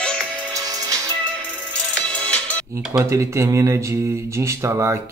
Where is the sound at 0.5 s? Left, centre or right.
Right.